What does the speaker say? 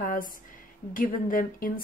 Has given them